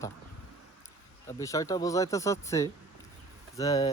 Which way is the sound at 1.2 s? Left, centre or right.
Centre.